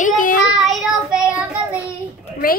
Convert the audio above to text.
Reagan. Title family.